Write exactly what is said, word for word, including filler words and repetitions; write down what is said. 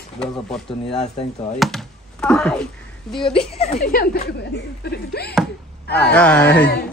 Dos oportunidades tengo todavía. Ay, digo, digo. Ay. Ay.